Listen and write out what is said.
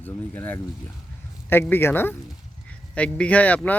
জমি এখানে 1 বিঘা। 1 বিঘা না? 1 বিঘায় আপনার।